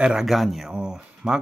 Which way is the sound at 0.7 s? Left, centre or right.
Centre.